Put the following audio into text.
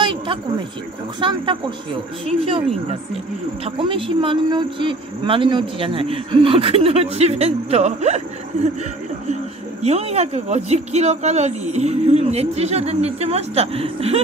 タコ飯、国産タコ塩、新商品だって。タコ飯丸の内、丸の内じゃない、幕の内弁当。450キロカロリー。熱中症で寝てました。